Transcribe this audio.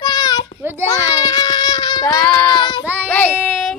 We're done. Bye. Bye.